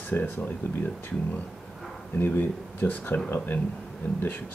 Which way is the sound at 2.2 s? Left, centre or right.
Left.